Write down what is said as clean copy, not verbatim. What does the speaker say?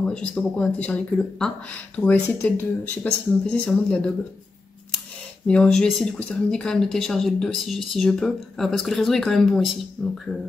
Ouais, je sais pas pourquoi on a téléchargé que le 1. Donc on va essayer peut-être de... Je sais pas si mon PC c'est vraiment de l'Adobe. Mais je vais essayer du coup cet après-midi quand même de télécharger le 2 si je peux. Parce que le réseau est quand même bon ici. Donc.